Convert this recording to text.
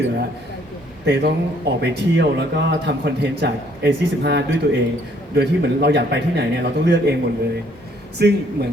ลือ เตต้องออกไปเที่ยวแล้วก็ทำคอนเทนต์จาก S25 ด้วยตัวเอง โดยที่เหมือนเราอยากไปที่ไหนเนี่ยเราต้องเลือกเองหมดเลย ซึ่งเหมือน